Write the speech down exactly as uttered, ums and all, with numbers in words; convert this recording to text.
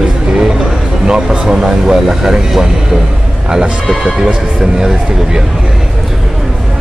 De que no ha pasado nada en Guadalajara en cuanto a las expectativas que se tenía de este gobierno.